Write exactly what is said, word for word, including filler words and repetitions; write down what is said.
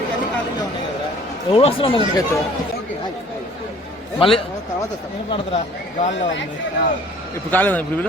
ఎవడు వస్తున్నా దీనికైతే మళ్ళీ? తర్వాత. ఏం పడదురా, గాల్లో ఉంది. ఇప్పుడు కాలేదు ఇప్పుడు.